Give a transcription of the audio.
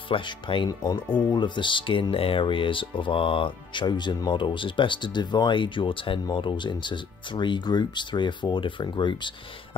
Flesh paint on all of the skin areas of our chosen models. It's best to divide your 10 models into three groups, three or four different groups.